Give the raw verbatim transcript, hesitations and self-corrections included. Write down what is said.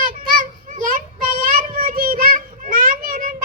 வணக்கம். என் பெயர் முஜிரா. நான்.